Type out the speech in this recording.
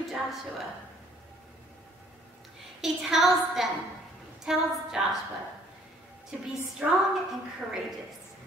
Joshua. He tells Joshua to be strong and courageous.